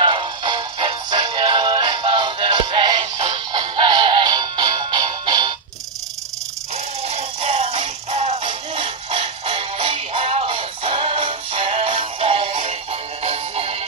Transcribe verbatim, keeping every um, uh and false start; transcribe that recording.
It's a beautiful new day. Hey. Down the avenue, see how the sun shines brightly.